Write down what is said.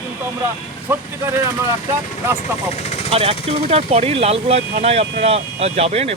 কিন্তু আমরা সত্যিকারের আমরা একটা রাস্তা পাবো। আর 1 কিলোমিটার পরেই লালগোলা থানায় আপনারা যাবেন।